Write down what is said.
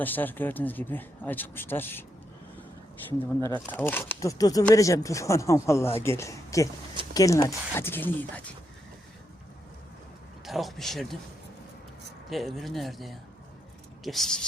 Arkadaşlar, gördüğünüz gibi acıkmışlar. Şimdi bunlara tavuk. Dur dur dur, vereceğim, dur anam vallahi gel gel. Gelin hadi. Hadi gelin yiyin hadi. Tavuk pişirdim. De öbürü nerede ya? Gel. Pis, pis.